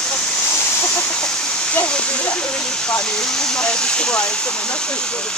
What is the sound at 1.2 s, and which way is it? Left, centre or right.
Speech, left.